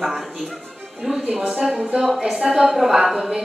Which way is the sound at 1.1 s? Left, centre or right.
Centre.